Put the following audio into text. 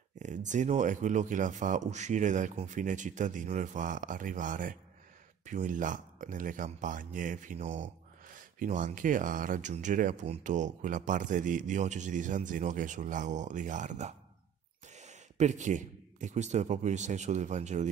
Zeno è quello che la fa uscire dal confine cittadino e le fa arrivare più in là nelle campagne fino anche a raggiungere appunto quella parte di diocesi di San Zeno che è sul lago di Garda. Perché? E questo è proprio il senso del Vangelo di